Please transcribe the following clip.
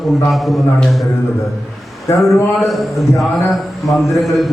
ഉണ്ടാക്കുമെന്നാണ് ഞാൻ കരുതുന്നത്. ഞാൻ ഒരുപാട് ധ്യാന മന്ദിരങ്ങളിൽ.